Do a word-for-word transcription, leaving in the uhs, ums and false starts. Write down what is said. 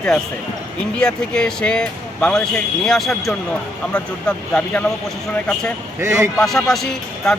আছে ইন্ডিয়া থেকে সে বাংলাদেশে নিয়ে আসার জন্য আমরা জোরদার দাবি জানাবো প্রশাসনের কাছে এবং পাশাপাশি তার।